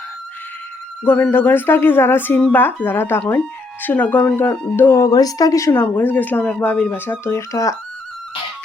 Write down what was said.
গোবিন্দগঞ্জ থাকি যারা চিনবা, যারা থাকইন, গোবিন্দগঞ্জ থাকি সুনামগঞ্জ গেছলাম এক ভাবির বাসাত। তো একটা